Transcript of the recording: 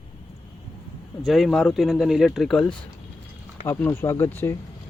જય મારુતિનંદન ઇલેક્ટ્રિકલ્સ, આપનું સ્વાગત છે.